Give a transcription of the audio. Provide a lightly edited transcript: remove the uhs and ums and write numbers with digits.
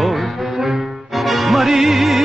María.